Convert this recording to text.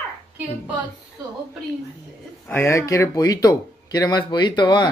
¿Qué pasó, princesa? Ay, ay, quiere pollito. Quiere más pollito, va.